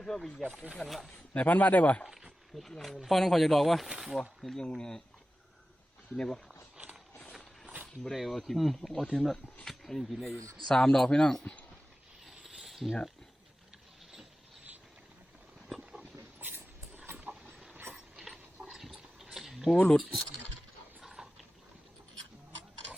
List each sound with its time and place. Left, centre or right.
0.0 s speech: centre
1.3 s speech: left
2.6 s speech: centre
6.1 s speech: centre
8.0 s speech: centre
10.7 s speech: centre
12.2 s pulleys: centre
15.8 s dog: right
16.4 s dog: right
17.9 s a sound: centre
19.7 s speech: centre
21.0 s mechanisms: centre